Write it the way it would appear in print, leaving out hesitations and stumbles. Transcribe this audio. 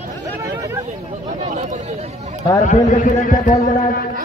और Belgachhi run ball.